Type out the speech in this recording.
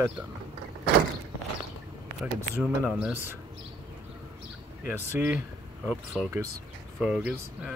At them. If I could zoom in on this. Yeah, see? Oh, focus. Focus.